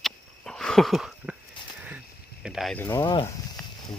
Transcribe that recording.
เสียดายตัวเนาะ